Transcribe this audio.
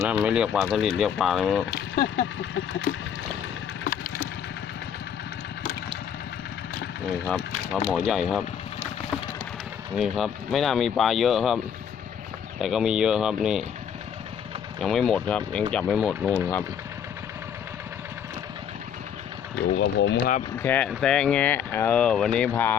นั่นไม่เรียกปลาสลิดเรียกปลาอะไรไม่รู้ นี่ครับปลาหมอใหญ่ครับ นี่ครับ ไม่น่ามีปลาเยอะครับ แต่ก็มีเยอะครับนี่ ยังไม่หมดครับ ยังจับไม่หมดนู่นครับ อยู่กับผมครับ แคะแซะแงะวันนี้พา